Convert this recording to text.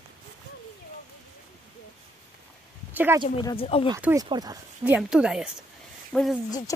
Czekajcie, moi drodzy. Dobra, tu jest portal. Wiem, tutaj jest. Bo jest.